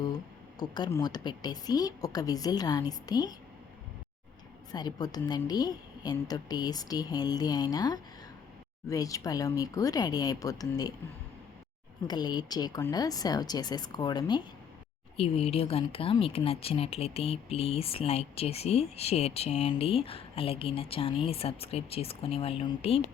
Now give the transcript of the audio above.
Cooker మూత పెట్టేసి ఒక విజిల్ రానిస్తే సరిపోతుందండి. ఎంతో టేస్టీ హెల్దీ అయిన వెజ్ పలావ్ మీకు రెడీ అయిపోతుంది. ఇంకా లేట్ చేయకుండా సర్వ్ చేసేసుకోవడమే. ఈ వీడియో కనుక మీకు నచ్చినట్లయితే ప్లీజ్ లైక్ చేసి షేర్ చేయండి. అలాగే నా ఛానల్ని సబ్స్క్రైబ్ చేసుకునే వాళ్ళు ఉంటే.